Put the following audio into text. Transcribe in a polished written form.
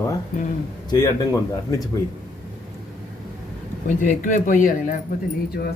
చెయ్యి అడ్డంగా ఉంది, అటు నుంచి పోయి. కొంచెం ఎక్కువే పోయాలి, లేకపోతే నీచు.